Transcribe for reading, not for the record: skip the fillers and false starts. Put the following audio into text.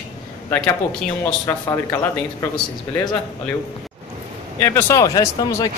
Daqui a pouquinho eu mostro a fábrica lá dentro para vocês, beleza? Valeu! E aí, pessoal, já estamos aqui.